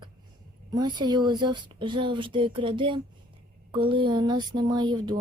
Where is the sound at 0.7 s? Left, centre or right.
Centre.